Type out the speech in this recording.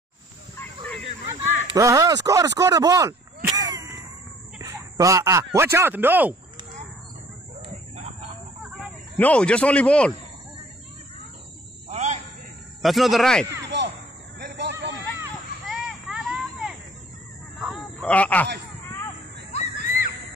Score, score the ball. Watch out, no. No, just only ball. All right. That's not the right. Let the ball come.